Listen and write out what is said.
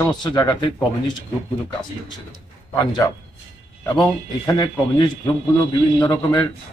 সমস্ত জায়গাতে কমিউনিস্ট গ্রুপগুলো কাজ করছিল, পাঞ্জাব। এবং এখানে কমিউনিস্ট গ্রুপগুলো বিভিন্ন রকমের।